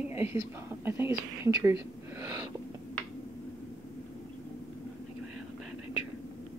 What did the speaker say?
I think it's pinchers. I think I have a bad pincher.